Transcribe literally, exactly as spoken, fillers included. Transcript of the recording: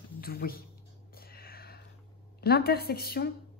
Douai. L'intersection